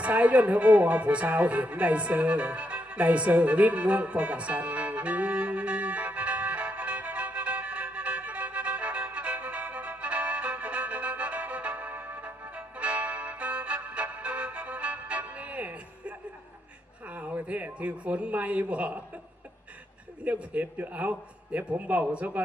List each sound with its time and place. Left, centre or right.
0.0 s music: right
17.1 s a sound: right
20.2 s a man's voice: right